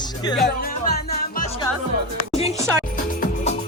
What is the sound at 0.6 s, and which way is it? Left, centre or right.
Music, left.